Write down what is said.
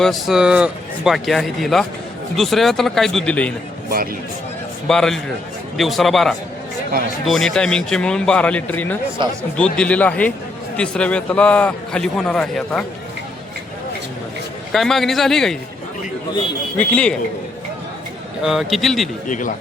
बस बाकी आहे तिला. दुसऱ्या वेळाला काय दूध दिलं हिनं? 12 लिटर. 12 लिटर, दिवसाला 12. दोन्ही टायमिंगचे मिळून 12 लिटर हिनं दूध दिलेलं आहे. तिसऱ्या वेताला खाली होणार आहे आता. काय मागणी झाली का हिची? विकली का? कितीला दिली? 1 लाख.